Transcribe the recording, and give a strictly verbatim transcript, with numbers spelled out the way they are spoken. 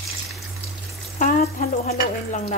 At halo-haloin lang natin.